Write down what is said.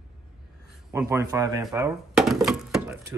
1.5 amp hour. So I have two.